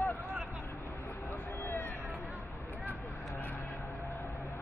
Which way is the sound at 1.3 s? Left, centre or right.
Left.